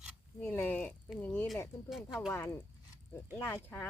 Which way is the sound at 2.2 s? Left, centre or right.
Centre.